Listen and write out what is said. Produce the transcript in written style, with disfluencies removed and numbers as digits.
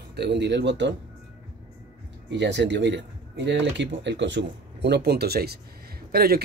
Entonces hundir el botón y ya encendió. Miren, miren el equipo, el consumo 1.6. Pero yo